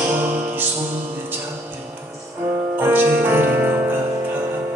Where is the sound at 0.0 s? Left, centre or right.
Right.